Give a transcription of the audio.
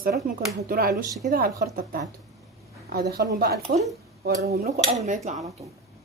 ممكن أحط له على الوش كده على الخرطة بتاعته. هدخلهم بقى الفرن واوريهم لكم أول ما يطلع على طول.